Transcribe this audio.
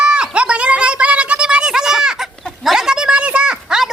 એ બનેલો નહીં પડે, રકબી મારી છે લ્યા. રકબી મારી છે. આ.